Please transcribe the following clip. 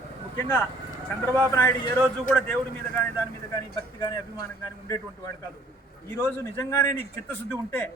ముఖ్యంగా చంద్రబాబు నాయుడు ఏ రోజు కూడా దేవుడి మీద కానీ దాని మీద కానీ భక్తి కానీ అభిమానం కానీ ఉండేటువంటి వాడు కాదు. ఈ రోజు నిజంగానే నీకు చిత్తశుద్ధి ఉంటే.